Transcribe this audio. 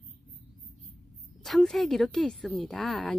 청색 이렇게 있습니다.